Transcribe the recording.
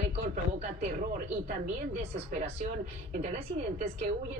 Récord provoca terror y también desesperación entre residentes que huyen.